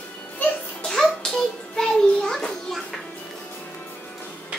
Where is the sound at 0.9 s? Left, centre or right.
Centre.